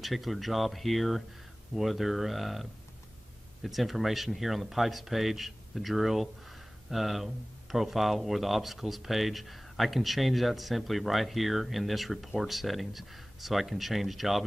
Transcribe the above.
Particular job here, whether it's information here on the pipes page, the drill profile, or the obstacles page, I can change that simply right here in this report settings. So I can change job